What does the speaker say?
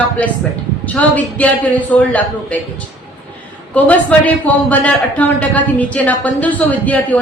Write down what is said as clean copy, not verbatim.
Placement, છ વિદ્યાર્થીઓને 16 લાખનું પેકેજ. કોમર્સ માટે ફોર્મ ભરનાર 58%થી નીચેના 1500 વિદ્યાર્થીઓ.